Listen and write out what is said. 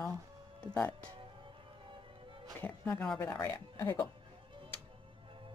Did that? Okay, I'm not gonna worry about that right yet. Okay, cool.